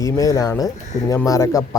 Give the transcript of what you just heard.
ഫീമെയിലാണ്. കുഞ്ഞന്മാരൊക്കെ.